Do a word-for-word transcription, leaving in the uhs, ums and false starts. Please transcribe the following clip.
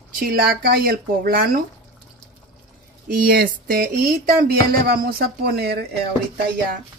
Chilaca y el poblano. Y este, y también le vamos a poner eh, ahorita ya.